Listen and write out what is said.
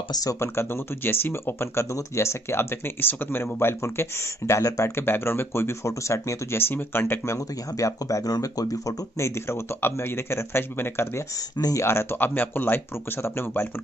वापस से ओपन कर दूंगा। तो जैसे ही मैं ओपन कर दूंगा तो जैसा कि आप देख रहे हैं इस वक्त मेरे मोबाइल फोन के डायलर पैड के बैकग्राउंड में कोई भी फोटो सेट नहीं है। तो जैसे ही मैं कॉन्टैक्ट में आऊंगा तो यहाँ पे आपको बैकग्राउंड में कोई भी फोटो नहीं दिख रहा हो। तो अब मैं ये देखें रिफ्रेश भी मैंने कर दिया, नहीं आ रहा। तो अब मैं आपको लाइव प्रूफ के साथ अपने मोबाइल फोन।